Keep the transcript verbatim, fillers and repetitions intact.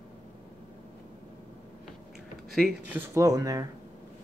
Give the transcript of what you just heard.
See, it's just floating there.